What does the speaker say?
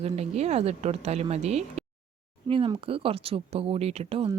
ഉണ്ടെങ്കിൽ അത് ഇട്ട് കൊടുത്താലും മതി. ഇനി നമുക്ക് കുറച്ച് ഉപ്പ് കൂടി ഇട്ടിട്ട് ഒന്ന്